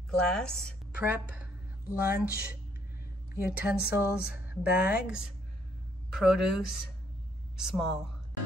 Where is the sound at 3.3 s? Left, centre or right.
Centre.